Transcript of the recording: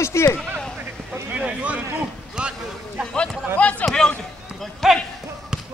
Știe. Hai!